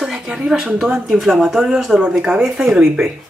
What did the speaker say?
De aquí arriba son todo antiinflamatorios, dolor de cabeza y gripe.